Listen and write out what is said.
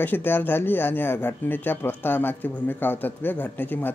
कशी तयार झाली आणि घटनेच्या प्रस्तावामागची भूमिका व तत्त्वे, घटनेची महत्त्व.